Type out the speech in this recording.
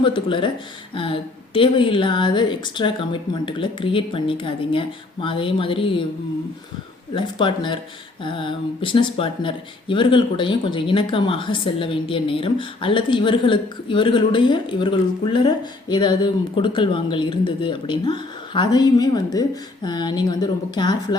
குடும்பத்துக்குள்ளார தேவையில்லாத extra கமிட்மெண்ட்டுகளை create பண்ணிக்காதீங்க. அதே மாதிரி life partner, business partner இவர்கள் கூடயும் கொஞ்சம் இணக்கமாக செல்ல வேண்டிய நேரம். அல்லது இவர்களுக்குள்ளர ஏதாவது கொடுக்கல் வாங்கல் இருந்தது அப்படின்னா அதையுமே வந்து நீங்கள் வந்து ரொம்ப கேர்ஃபுல்லாக.